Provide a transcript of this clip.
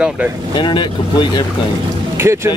Don't they? Internet complete, everything. Kitchen.